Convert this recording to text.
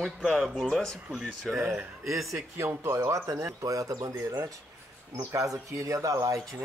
Muito para ambulância e polícia, né? É, esse aqui é um Toyota, né? Toyota Bandeirante. No caso aqui ele é da Light, né?